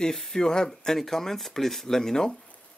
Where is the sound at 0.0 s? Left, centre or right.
Centre.